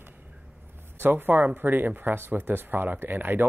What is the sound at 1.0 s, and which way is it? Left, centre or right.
Speech, right.